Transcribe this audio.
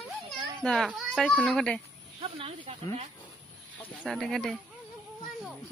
Da, chai phunukgo de. Cha de de.